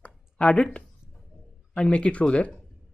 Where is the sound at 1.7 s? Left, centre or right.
Centre.